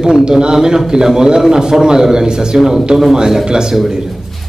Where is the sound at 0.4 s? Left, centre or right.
Right.